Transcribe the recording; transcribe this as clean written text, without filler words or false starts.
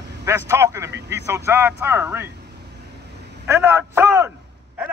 That's talking to me. So John turned, read. And I turned, and